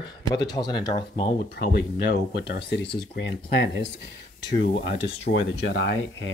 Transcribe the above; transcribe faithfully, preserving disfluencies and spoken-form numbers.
Mother Talzin and Darth Maul would probably know what Darth Sidious's grand plan is to uh, destroy the Jedi.